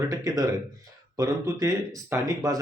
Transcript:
टक्के दर आहेत, परंतु ते स्थानिक बाजार.